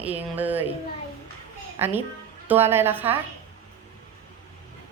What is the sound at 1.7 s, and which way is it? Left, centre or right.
A woman's voice, centre.